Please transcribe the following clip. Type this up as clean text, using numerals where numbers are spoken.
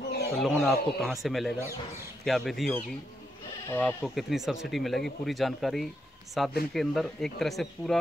तो लोन आपको कहाँ से मिलेगा, क्या विधि होगी और आपको कितनी सब्सिडी मिलेगी, पूरी जानकारी 7 दिन के अंदर एक तरह से पूरा।